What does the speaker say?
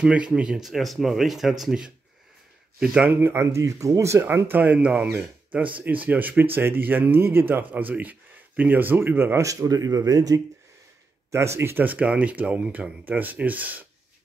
Ich möchte mich jetzt erstmal recht herzlich bedanken an die große Anteilnahme. Das ist ja spitze, hätte ich ja nie gedacht. Also ich bin ja so überrascht oder überwältigt, dass ich das gar nicht glauben kann. Das ist